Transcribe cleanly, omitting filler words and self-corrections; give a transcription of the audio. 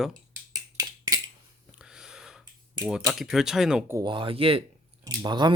뭐 딱히 별 차이는 없고, 와, 이게 마감이.